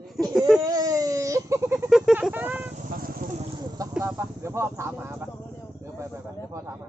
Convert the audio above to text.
ไปไปไปเดี๋ยวพ่อถามหาไป เออไปไปไปเดี๋ยวพ่อถามหา